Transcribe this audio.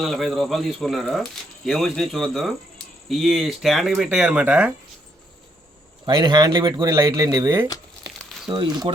45 రూపాయలు తీసుకున్నారు. ఏమొచ్చినాయి చూద్దాం. ఈ స్టాండ్కి పెట్టాయి అనమాట. పైన హ్యాండ్లు పెట్టుకుని లైట్లు అండి ఇవి. సో ఇది కూడా.